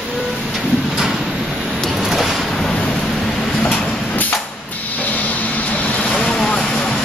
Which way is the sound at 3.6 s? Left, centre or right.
Left.